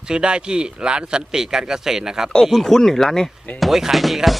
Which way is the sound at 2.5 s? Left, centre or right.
Centre.